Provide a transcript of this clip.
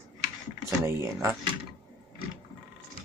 真的演啊。